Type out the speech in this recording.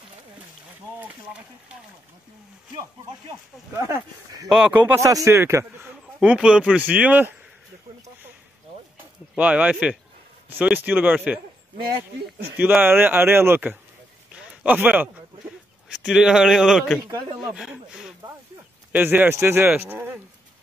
Ó, como passar a cerca? Um pulando por cima. Vai, vai, Fê. Seu estilo agora, Fê. Mete. Estilo aranha louca. Ó, Rafael. Estilo aranha louca. Exército, exército.